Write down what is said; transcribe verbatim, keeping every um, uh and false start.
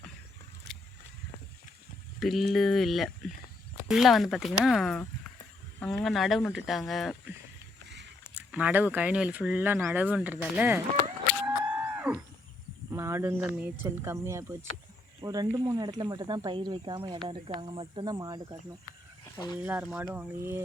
Bill இல்லை. ஃபுல்லாக வந்து பார்த்திங்கன்னா அங்கங்கே நடவு நட்டுட்டாங்க. நடவு கழனி வயல் ஃபுல்லாக நடவுன்றதால மாடுங்க மேய்ச்சல் கம்மியாக போச்சு. ஒரு ரெண்டு மூணு இடத்துல மட்டும்தான் பயிர் வைக்காமல் இடம் இருக்குது. அங்கே மட்டும்தான் மாடு கட்டணும். எல்லார் மாடும் அங்கேயே.